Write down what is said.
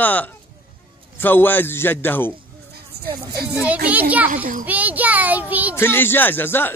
فواز جده؟ في الإجازة.